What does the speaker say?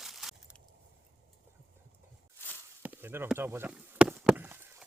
제대로 한번 잡아보자.